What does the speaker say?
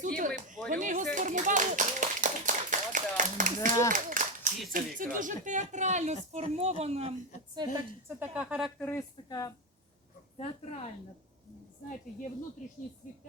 Вони його сформували. Це дуже театрально сформовано. Це така характеристика театральна. Знаєте, є внутрішній світ.